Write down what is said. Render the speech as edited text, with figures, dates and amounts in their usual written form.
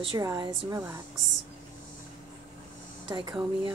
Close your eyes and relax. Dichomia